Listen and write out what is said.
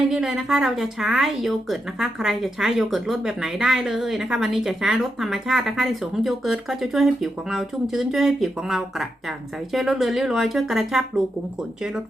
นี่เลยนะคะ เราจะใช้โยเกิร์ตนะคะ ใครจะใช้โยเกิร์ตรสแบบไหนได้เลยนะคะ วันนี้จะใช้รสธรรมชาตินะคะในส่วนของโยเกิร์ตก็จะช่วยให้ผิวของเราชุ่มชื้นช่วยให้ผิวของเรากระจ่างใสช่วยลดเลือนริ้วรอยช่วยกระชับรูขุมขนช่วยลด